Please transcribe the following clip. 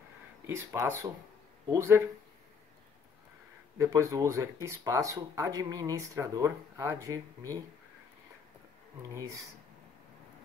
Espaço, user, depois do user, espaço, administrador, administrador.